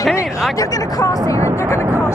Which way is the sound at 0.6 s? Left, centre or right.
Left.